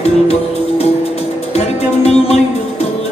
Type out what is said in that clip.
البحر، خارجة من المية.